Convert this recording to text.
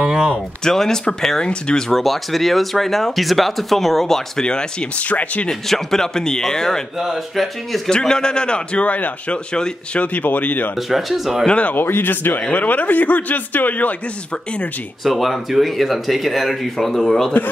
Dylan is preparing to do his Roblox videos right now. He's about to film a Roblox video and I see him stretching and jumping up in the air. Okay, the stretching is good. Dude, no, no, no, no. Do it right now. Show the people, what are you doing? The stretches or? No, no, no. What were you just doing? Whatever you were just doing, you're like, this is for energy. So what I'm doing is I'm taking energy from the world and I'm